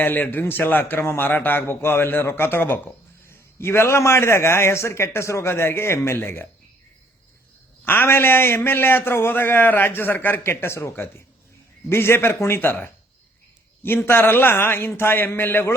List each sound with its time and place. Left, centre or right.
0.0 s a man's voice: left
7.9 s a man's voice: left